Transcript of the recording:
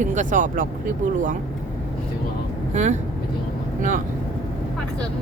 ถึงกระสอบหรอกที่ภูหลวง ไม่ถึงหรอก ฮะ ไม่ถึงหรอก เนาะ ฮอดเครื่อง